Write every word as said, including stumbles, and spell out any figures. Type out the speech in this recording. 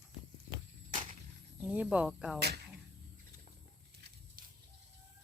อันนี้บ่อเก่าค่ะ